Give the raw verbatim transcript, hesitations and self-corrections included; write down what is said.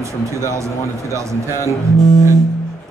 From two thousand one to two thousand ten, and